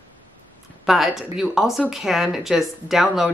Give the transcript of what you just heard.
But you also can just download